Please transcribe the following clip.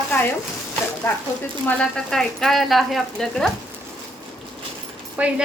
कायम. चला, दाखवते तुम्हाला आता काय काय आलं आहे आपल्याकडं. पहिल्या.